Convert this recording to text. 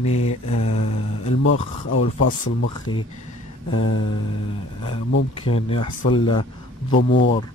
المخ أو الفص المخي ممكن يحصل له ضمور.